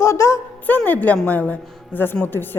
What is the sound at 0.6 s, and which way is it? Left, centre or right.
Speech, left.